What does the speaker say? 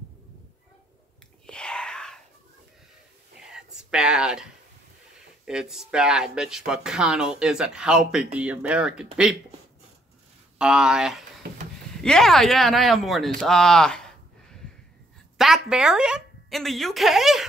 Yeah, it's bad. It's bad. Mitch McConnell isn't helping the American people. Yeah, and I have more news. That variant in the UK?